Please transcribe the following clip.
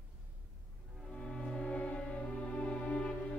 (no speech)